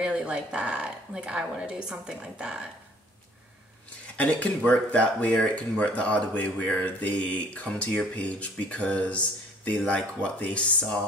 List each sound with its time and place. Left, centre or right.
0.0 s speech: centre
4.2 s speech: centre